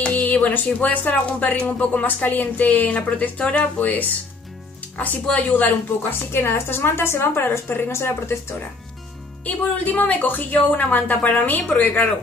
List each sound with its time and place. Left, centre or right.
0.0 s speech: left
2.2 s speech: left
5.2 s speech: left
6.3 s a woman's voice: left
7.9 s speech: left
9.5 s speech: left